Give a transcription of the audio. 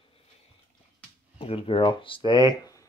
Good girl. Stay.